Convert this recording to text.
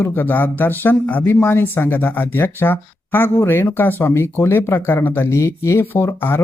ಚಿತ್ರದುರ್ಗದ ದರ್ಶನ್ ಅಭಿಮಾನಿ ಸಂಘದ ಅಧ್ಯಕ್ಷ ಹಾಗೂ ರೇಣುಕಾಸ್ವಾಮಿ ಕೊಲೆ ಪ್ರಕರಣದಲ್ಲಿ A4.